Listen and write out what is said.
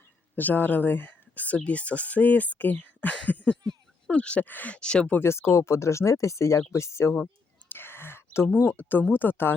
Жарили собі сосиски. Ну, ще обов'язково подражнитися, як без цього. Тому то так.